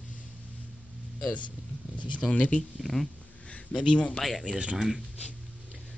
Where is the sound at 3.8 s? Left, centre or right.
Left.